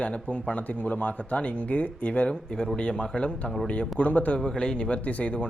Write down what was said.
அனுப்பும் பணத்தின் மூலமாகத்தான் இங்கு இவரும் இவருடைய மகளும் தங்களுடைய குடும்ப தேவைகளை நிவர்த்தி செய்து.